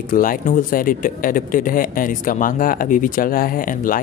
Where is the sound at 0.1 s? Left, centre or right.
Left.